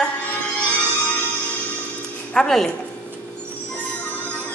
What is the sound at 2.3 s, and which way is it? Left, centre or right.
Speech, centre.